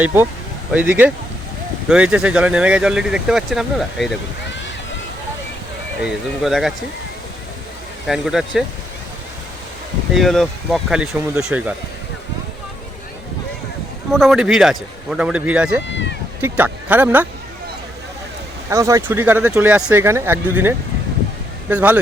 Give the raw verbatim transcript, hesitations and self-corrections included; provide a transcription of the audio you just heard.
ভাইপো ওইদিকে রয়েছে, সেই জলে নেমে গেছে অলরেডি, দেখতে পাচ্ছেন আপনারা? এই দেখুন, এই জুম করে দেখাচ্ছি, প্যান গোটাচ্ছে। এই হলো বকখালি সমুদ্র সৈকত। মোটামুটি ভিড় আছে, মোটামুটি ভিড় আছে, ঠিকঠাক, খারাপ না। এখন সবাই ছুটি কাটাতে চলে আসছে এখানে এক দুদিনে, বেশ ভালো।